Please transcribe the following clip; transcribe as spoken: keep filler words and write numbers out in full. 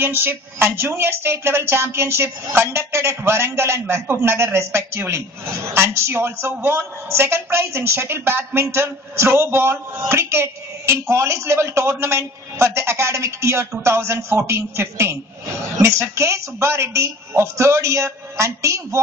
Championship and Junior State Level Championship conducted at Warangal and Mahbub Nagar respectively. And she also won second prize in shuttle badminton, throw ball, cricket in college level tournament for the academic year two thousand fourteen fifteen. Mister K. Subba Reddy of third year and team